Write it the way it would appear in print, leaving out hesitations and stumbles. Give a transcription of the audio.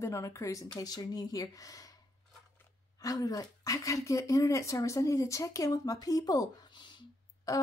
Been on a cruise, in case you're new here. I would be like, I've got to get internet service. I need to check in with my people.